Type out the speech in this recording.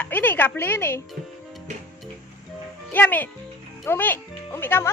Ini gak beli ini. Ya, Mi. Umi, kamu.